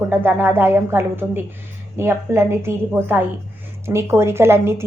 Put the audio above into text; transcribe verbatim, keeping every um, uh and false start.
ధనాదాయం కలుగుతుంది. నీ అప్పులన్నీ తీరిపోతాయి. నీ కోరికలన్నీ.